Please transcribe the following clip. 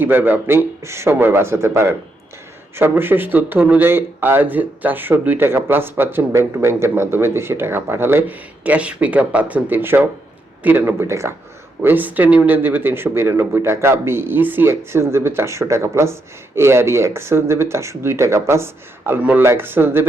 কীভাবে আপনি সময় বাঁচাতে পারেন। সর্বশেষ তথ্য অনুযায়ী আজ 402 টাকা প্লাস পাচ্ছেন ব্যাংক টু ব্যাংকের মাধ্যমে দেশে টাকা পাঠালে। Cash pick up পাচ্ছেন 393 টাকা। ওয়েস্টার্ন ইউনিয়ন দেবে 392 টাকা, বিইসি এক্সচেঞ্জ দেবে 400 টাকা plus, ARE exchange দেবে 402 টাকা প্লাস, আলমোল্লা এক্সচেঞ্জ দেবে।